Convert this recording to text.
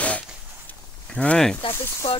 All right. That is for.